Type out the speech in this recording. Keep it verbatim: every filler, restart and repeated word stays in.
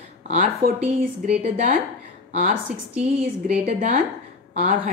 R forty is greater than R sixty is greater than R.